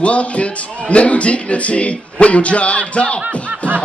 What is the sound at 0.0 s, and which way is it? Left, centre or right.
A man's voice, left.